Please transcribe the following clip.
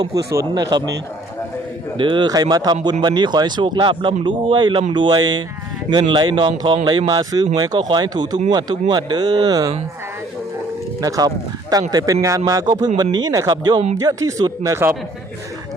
กุศลนะครับนี่ เด้อใครมาทำบุญวันนี้ขอให้โชคลาภร่ำรวยร่ำรวย เงินไหลนองทองไหลมาซื้อหวยก็ขอให้ถูกทุกงวดทุกงวดเด้อ นะครับ ตั้งแต่เป็นงานมาก็เพิ่งวันนี้นะครับโยมเยอะที่สุดนะครับ